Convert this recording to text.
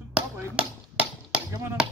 Arbeiten. Dann können wir noch.